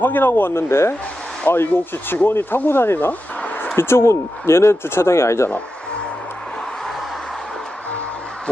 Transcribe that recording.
확인하고 왔는데, 아, 이거 혹시 직원이 타고 다니나? 이쪽은 얘네 주차장이 아니잖아.